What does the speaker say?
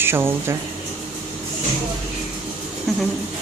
Shoulder.